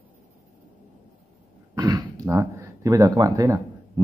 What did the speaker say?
Đó, thì bây giờ các bạn thấy là.